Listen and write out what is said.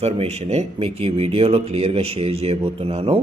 ఇన్ఫర్మేషనే మీకు ఈ వీడియోలో క్లియర్గా షేర్ చేయబోతున్నాను.